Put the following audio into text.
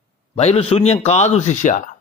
బయలు శూన్యం కాదు శిష్య.